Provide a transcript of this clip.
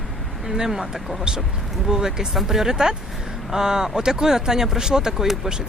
Нема такого, щоб був якийсь там пріоритет. От якою натхнення прийшло, такою і пишеться.